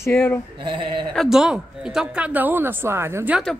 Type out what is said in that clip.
Cheiro. É dom. Então cada um na sua área. Não adianta eu